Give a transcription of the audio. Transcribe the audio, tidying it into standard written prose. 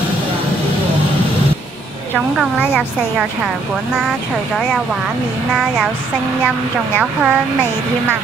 總共呢有四個場館啦，除咗有畫面啦，有聲音，仲有香味添啊！